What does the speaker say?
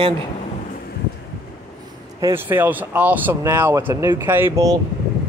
And his feels awesome now with the new cable.